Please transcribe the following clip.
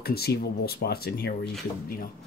Conceivable spots in here where you could, you know,